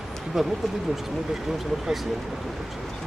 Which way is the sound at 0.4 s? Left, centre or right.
Centre.